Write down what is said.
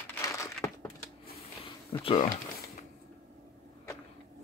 It's a